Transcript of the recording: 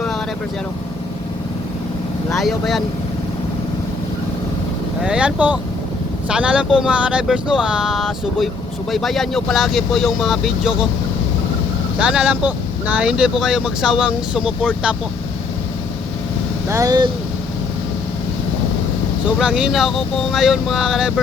Mga ka-drivers, yan o. Layo pa yan. Ayan po. Sana lang po mga ka-drivers, no, subaybayan nyo palagi po yung mga video ko. Sana lang po na hindi po kayo magsawang sumuporta po. Dahil sobrang hina ko po ngayon mga ka-drivers.